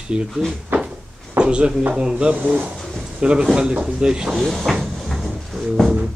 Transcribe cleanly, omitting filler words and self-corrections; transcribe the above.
İşləyirdi. Joseph Nidonda bu belə bir kollektivdə işləyir.